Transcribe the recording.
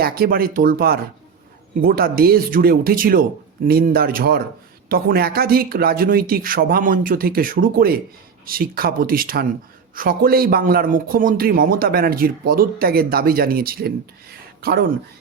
একেবারে তোলপাড়। গোটা দেশ জুড়ে উঠেছিল নিন্দার ঝড়। তখন একাধিক রাজনৈতিক সভামঞ্চ থেকে শুরু করে শিক্ষা প্রতিষ্ঠান সকলেই বাংলার মুখ্যমন্ত্রী মমতা ব্যানার্জির পদত্যাগের দাবি জানিয়েছিলেন। কারণ